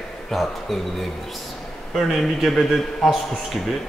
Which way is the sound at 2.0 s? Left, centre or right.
Centre.